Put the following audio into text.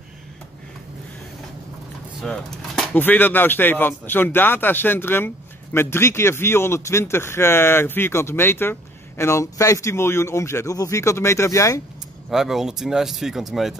Zo. Hoe vind je dat nou, Stefan? Zo'n datacentrum met 3 keer 420 vierkante meter en dan 15 miljoen omzet. Hoeveel vierkante meter heb jij? Wij hebben 110.000 vierkante meter.